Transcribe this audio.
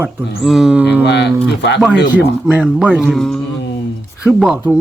ดตัวนี้ แปลว่าอยู่ฝา บ่ให้ทิ่ม แม่น บ่ให้ทิ่ม คือบอกทุก